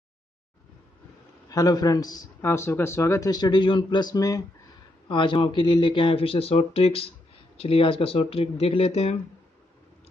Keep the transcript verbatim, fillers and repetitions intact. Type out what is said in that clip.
Hello friends, आप सबका स्वागत है study zone plus में। आज हम आपके लिए लेके आए हैं फिर से शॉर्ट ट्रिक्स। चलिए आज का शॉर्ट ट्रिक देख लेते हैं।